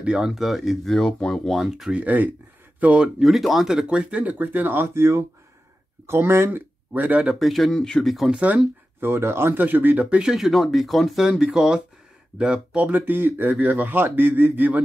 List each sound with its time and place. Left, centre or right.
0.0 s speech: centre
0.3 s speech: centre
1.9 s speech: right
3.2 s speech: centre; by 6.6 s right
6.9 s speech: right
7.3 s speech: centre
8.3 s speech: right
9.0 s speech: right
10.2 s speech: centre
11.2 s speech: centre; by 14.8 s right